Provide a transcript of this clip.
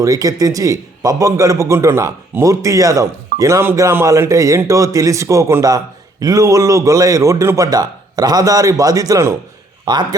రేకెత్తించి పబ్బం గడుపుకుంటున్న మూర్తి యాదవ్ ఇనాం గ్రామాలంటే ఏంటో తెలుసుకోకుండా ఇల్లు ఒళ్ళు గొల్లై రోడ్డును పడ్డ రహదారి బాధితులను.